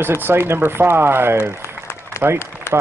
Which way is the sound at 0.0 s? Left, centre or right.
Right.